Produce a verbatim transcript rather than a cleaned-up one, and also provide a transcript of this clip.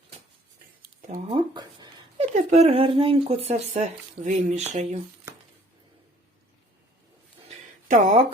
Так, і тепер гарненько це все вимішаю. Так.